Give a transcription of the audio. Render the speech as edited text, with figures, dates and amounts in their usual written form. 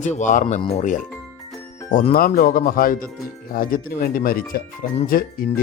War memorial. ഒന്നാം ലോക മഹായുദ്ധത്തിൽ രാജ്യത്തിനു വേണ്ടി മരിച്ച ഫ്രഞ്ച്, ഇന്ത്യൻ.